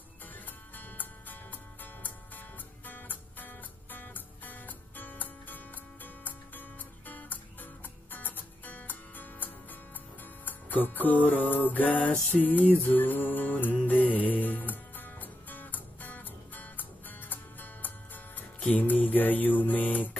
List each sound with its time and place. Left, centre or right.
0.7 s music: left